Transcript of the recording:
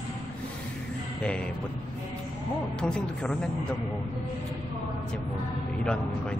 네, 뭐 동생도 결혼했는데 뭐 이제 뭐 이런 거에.